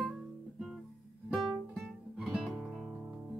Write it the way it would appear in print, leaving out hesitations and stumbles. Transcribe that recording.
(no speech)